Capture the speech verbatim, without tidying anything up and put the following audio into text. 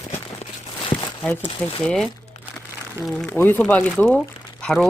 다이소팩에 음, 오이소박이도 바로.